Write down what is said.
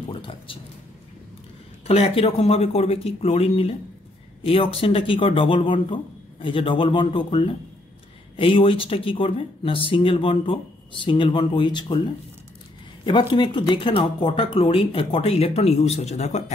পড়ে থাকছে। তাহলে একই রকমভাবে করবে কি, ক্লোরিন নিলে এই অক্সিজেনটা কী করে ডবল বন্ড, এই যে ডবল বন্ড করলে, এই ওইচটা কি করবে না single bond O, single bond OH করলে। এবার তুমি একটু দেখে নাও কটা ক্লোরিন, কটা ইলেকট্রন ইউজ হয়েছে। দেখো।